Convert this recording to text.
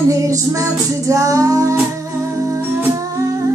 Is meant to die.